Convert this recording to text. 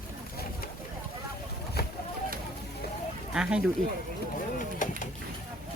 อ่ะให้ดูอีก